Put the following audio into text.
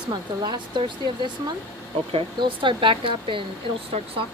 Month, the last Thursday of this month. Okay. They'll start back up and it'll start soccer.